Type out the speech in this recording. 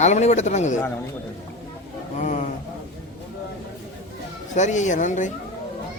4 மணி விட்டு தொடங்குது. 4 மணிக்கு. ஆ, சரி ஐயா, நன்றி.